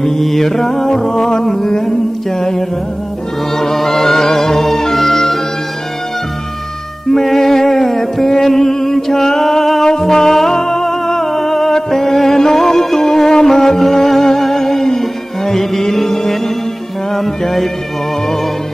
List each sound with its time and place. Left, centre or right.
0.0 s music: centre
3.5 s music: centre
7.1 s music: centre
17.4 s music: centre